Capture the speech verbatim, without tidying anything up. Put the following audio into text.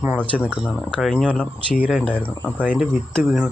മുളച്ച് നിൽക്കുന്നതാണ്. കഴിഞ്ഞ കൊല്ലം ചീര ഉണ്ടായിരുന്നു. അപ്പോൾ അതിന്റെ വിത്ത് വീണ്.